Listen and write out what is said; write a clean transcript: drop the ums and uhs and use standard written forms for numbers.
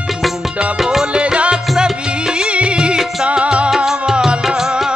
منڈا بولیا تویتاں والا۔